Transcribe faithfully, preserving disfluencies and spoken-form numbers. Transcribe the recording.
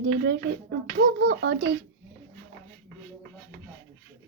Bu bu ateş.